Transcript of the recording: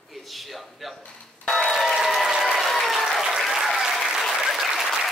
It shall never.